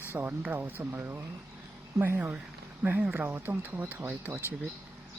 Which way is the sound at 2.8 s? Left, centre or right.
Right.